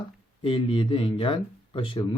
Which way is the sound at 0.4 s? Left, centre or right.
Centre.